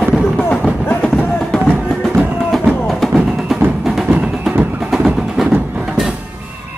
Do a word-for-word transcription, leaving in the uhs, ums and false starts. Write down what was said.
Tout le monde, et c'est parti.